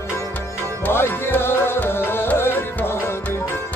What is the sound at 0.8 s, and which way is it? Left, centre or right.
Music, left.